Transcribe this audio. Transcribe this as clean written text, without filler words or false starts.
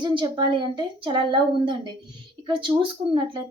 నిజం చెప్పాలి అంటే చాలా లవ్ ఉందండి. ఇక్కడ చూసుకున్నట్లయితే.